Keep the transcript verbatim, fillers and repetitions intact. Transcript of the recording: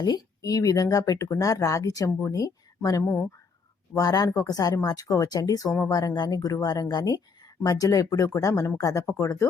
ఈ విధంగా పెట్టుకున్న రాగి చెంబుని మనము వారానికి ఒకసారి మార్చుకోవచ్చండి. సోమవారం కానీ గురువారం కానీ మధ్యలో ఎప్పుడూ కూడా మనం కదపకూడదు.